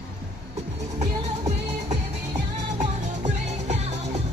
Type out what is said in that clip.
Get away, baby, I wanna break out.